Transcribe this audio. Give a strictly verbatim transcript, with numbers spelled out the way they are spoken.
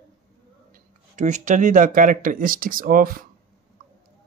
To study the characteristics of.